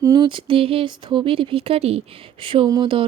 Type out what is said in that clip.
নুজ দেহের স্থবির ভিখারি সৌম্য।